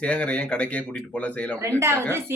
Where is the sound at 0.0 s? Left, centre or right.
Centre.